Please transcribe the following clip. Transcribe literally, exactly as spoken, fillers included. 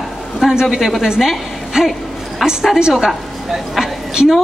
お誕生日ということですね。はい、明日でしょうか。あ、昨日。